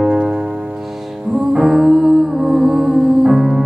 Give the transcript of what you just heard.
Ooh.